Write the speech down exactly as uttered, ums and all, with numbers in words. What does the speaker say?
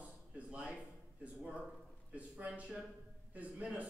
His life, his work, his friendship, his ministry.